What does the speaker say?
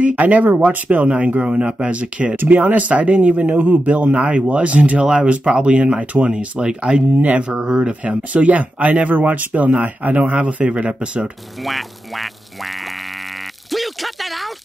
I never watched Bill Nye growing up as a kid. To be honest, I didn't even know who Bill Nye was until I was probably in my 20s. Like, I never heard of him. So yeah, I never watched Bill Nye. I don't have a favorite episode. Wah, wah, wah. Will you cut that out?